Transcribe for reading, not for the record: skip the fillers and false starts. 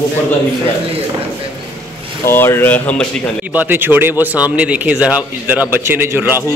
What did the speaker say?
वो पर्दा हिल रहा है और हम मछली खाने की बातें छोड़ें, वो सामने देखें ज़रा ज़रा बच्चे ने जो राहू।